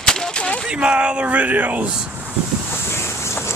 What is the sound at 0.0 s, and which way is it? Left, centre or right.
Gunshot, centre.